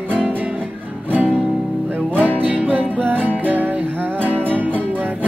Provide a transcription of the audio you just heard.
Lewati berbagai hal.